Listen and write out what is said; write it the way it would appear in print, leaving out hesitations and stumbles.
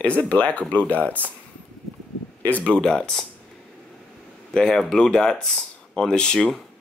Is it black or blue dots? It's blue dots. They have blue dots on the shoe.